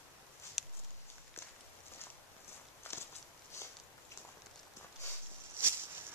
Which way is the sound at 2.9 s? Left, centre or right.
Left.